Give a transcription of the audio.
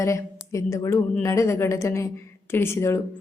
ಎಂದವಳು ನಡೆದ ಘಟನೆ ತಿಳಿಸಿದಳು.